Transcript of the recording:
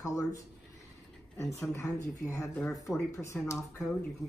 Colors. And sometimes if you have their 40% off code, you can